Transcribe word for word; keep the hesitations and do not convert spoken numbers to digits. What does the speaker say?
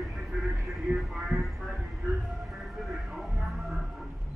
Connection here by Amtrak, New Jersey Transit, and Elmira.